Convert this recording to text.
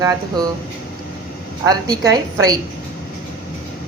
అరటికాయ ఫ్రై.